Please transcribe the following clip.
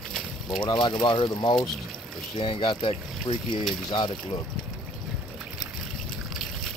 But what I like about her the most is she ain't got that freaky exotic look.